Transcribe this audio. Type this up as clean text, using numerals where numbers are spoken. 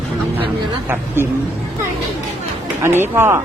ทับทิม อันนี้พ่อ